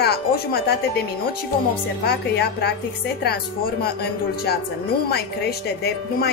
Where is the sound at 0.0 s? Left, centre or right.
Left.